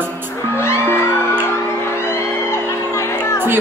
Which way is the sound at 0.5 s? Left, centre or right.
Left.